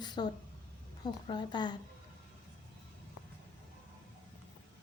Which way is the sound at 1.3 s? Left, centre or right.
Centre.